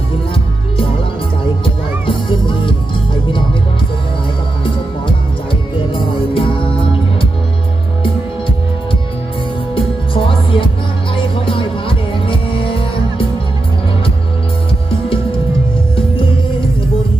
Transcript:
ทีมงานหมอลำใจเกินร้อยครับขึ้นมือให้พี่น้องมีความสุขหลายกับการชมหมอลำใจเกินร้อยครับ ขอเสียงนางไอของไอผาแดงแน่ มือบุญ